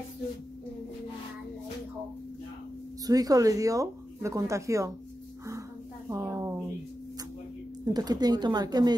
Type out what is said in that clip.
La hijo. ¿Su hijo le dio? ¿Le contagió? Contagió. Oh. Entonces, ¿qué tiene que tomar? ¿Qué